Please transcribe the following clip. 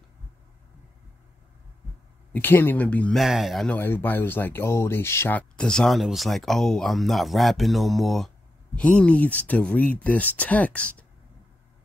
You can't even be mad. I know everybody was like, oh, they shocked. Desiigner was like, oh, I'm not rapping no more. He needs to read this text.